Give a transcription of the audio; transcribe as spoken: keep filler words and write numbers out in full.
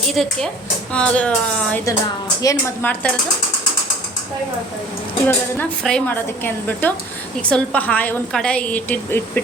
ಇದಕ್ಕೆ ಇದನ್ನು ಏನು ಮತ್ತು ಮಾಡ್ತಾ ಇರೋದು ಇವಾಗ? ಅದನ್ನು ಫ್ರೈ ಮಾಡೋದಕ್ಕೆ ಅಂದ್ಬಿಟ್ಟು ಈಗ ಸ್ವಲ್ಪ ಹಾಯ್ ಒಂದು ಕಡಾಯಿ ಇಟ್ಟಿಟ್ಟು ಇಟ್ಬಿಟ್ಟು.